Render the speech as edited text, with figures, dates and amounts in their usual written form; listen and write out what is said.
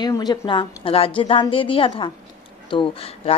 मुझे अपना राज्य दान दे दिया था। तो।